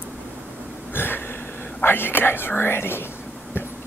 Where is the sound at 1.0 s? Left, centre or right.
Left.